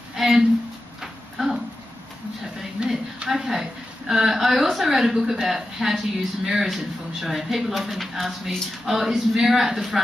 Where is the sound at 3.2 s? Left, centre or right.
Centre.